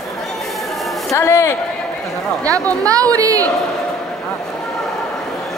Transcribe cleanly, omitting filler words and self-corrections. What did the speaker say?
¡Sale! Ya, pues Mauri.